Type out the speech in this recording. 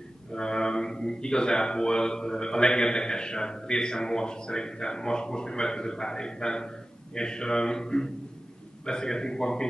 Igazából a legérdekesebb része most szerintem, most a következő pár évben, és beszélgetünk.